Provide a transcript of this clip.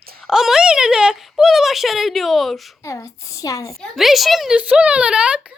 Ama yine de bunu başarabiliyor. Evet yani. Ve şimdi son olarak.